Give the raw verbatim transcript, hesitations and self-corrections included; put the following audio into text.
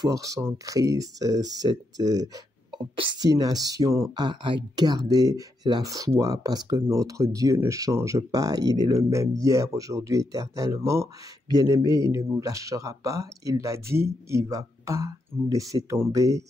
Force en Christ, cette obstination à, à garder la foi, parce que notre Dieu ne change pas, il est le même hier, aujourd'hui, éternellement. Bien-aimé, il ne nous lâchera pas, il l'a dit, il va pas nous laisser tomber.